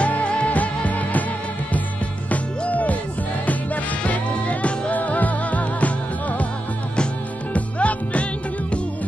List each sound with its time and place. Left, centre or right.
0.0 s music: left
0.8 s music: left
2.2 s hoot: left
3.4 s music: left
7.5 s music: left